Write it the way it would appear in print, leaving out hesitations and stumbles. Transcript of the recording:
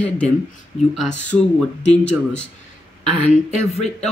Them, you are so dangerous, and every.